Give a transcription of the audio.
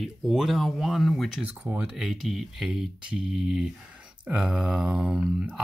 Older one, which is called 8080.